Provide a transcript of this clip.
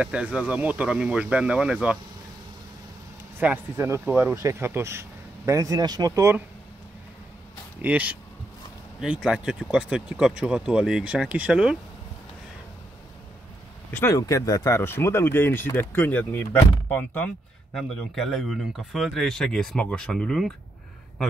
Ez az a motor, ami most benne van, ez a 115 lóerős 1.6-os benzines motor, és ugye itt láthatjuk azt, hogy kikapcsolható a légzsák is elől. És nagyon kedvelt városi modell, ugye én is ide könnyedén bepantam, nem nagyon kell leülnünk a földre, és egész magasan ülünk.